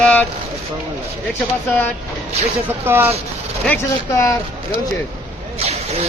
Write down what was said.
165, 170, 170, 200.